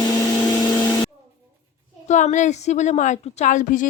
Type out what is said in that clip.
তো আমরা এসেছি বলে মা একটু চাল ভিজিয়ে।